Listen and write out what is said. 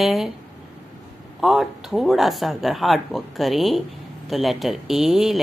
और थोड़ा सा अगर हार्ड वर्क करें तो लेटर A,